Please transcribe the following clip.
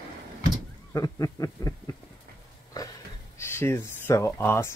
She's so awesome.